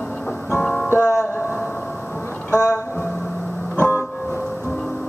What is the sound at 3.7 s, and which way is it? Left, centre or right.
Music, left.